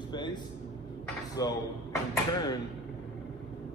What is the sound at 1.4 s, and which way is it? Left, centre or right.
A man's voice, centre.